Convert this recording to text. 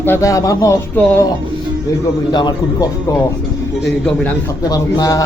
দাদা আমার নষ্ট, এই জমিনটা আমার খুবই কষ্ট, এই জমিন আমি থাকতে পারব না।